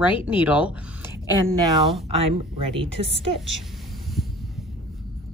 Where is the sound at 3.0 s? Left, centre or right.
Right.